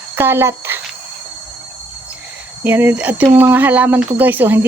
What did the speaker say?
Kalat. Yan, at yung mga halaman ko guys, oh, hindi